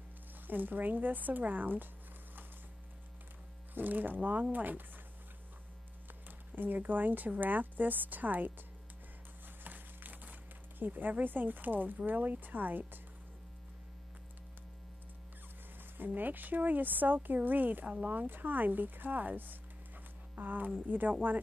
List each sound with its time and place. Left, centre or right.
0.5 s speech: right
3.7 s speech: right
6.2 s speech: right
9.6 s a sound: right
10.8 s speech: right
16.2 s speech: right